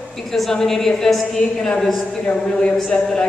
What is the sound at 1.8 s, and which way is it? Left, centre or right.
Speech, centre.